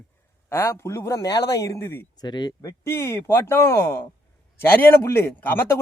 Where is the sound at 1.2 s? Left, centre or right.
Left.